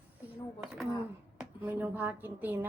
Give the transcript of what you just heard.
เมนูบ่สุภาพ เมนูพากินตีนนะ